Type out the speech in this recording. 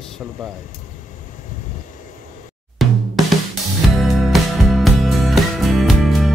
Salubay.